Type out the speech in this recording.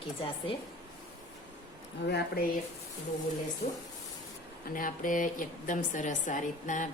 જશે. હવે આપણે એક લુવું લેશું અને આપણે એકદમ સરસ આ રીતના.